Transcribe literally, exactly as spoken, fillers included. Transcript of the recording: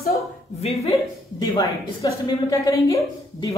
So we will divide. इस question में हम लोग क्या करेंगे?